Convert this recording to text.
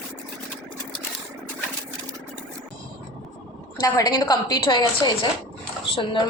দেখো এটা কিন্তু কমপ্লিট হয়ে গেছে, এই যে সুন্দর।